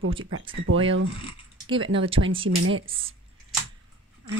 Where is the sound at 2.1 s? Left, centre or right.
Right.